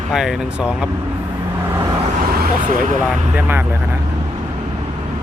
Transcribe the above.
ไป12ครับ ก็สวยโบราณได้มากเลยคณะ